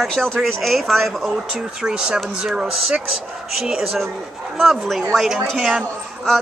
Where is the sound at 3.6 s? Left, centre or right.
Centre.